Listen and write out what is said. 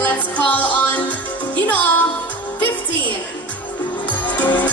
Let's call on Ginoo 15.